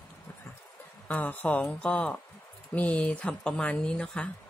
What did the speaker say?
นะคะ ของก็ มีทำประมาณนี้นะคะ